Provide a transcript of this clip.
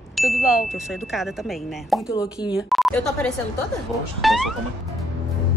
Tudo bom? Que eu sou educada também, né? Muito louquinha. Eu tô aparecendo toda? Lógico, tá só.